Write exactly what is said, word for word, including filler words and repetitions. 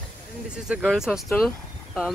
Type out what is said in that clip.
And this is the girls' hostel. Um,